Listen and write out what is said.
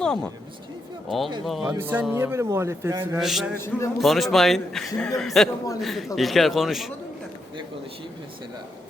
Mı? Allah Allah. Abi sen niye böyle muhalefetsin her şey? Şimdi Konuşmayın. Şimdi Mısır'a muhalefet adam. İlker konuş. Ne konuşayım mesela?